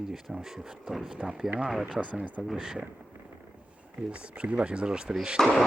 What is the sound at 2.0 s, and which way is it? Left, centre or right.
Speech, right.